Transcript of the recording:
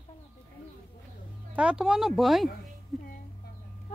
Tava tomando banho.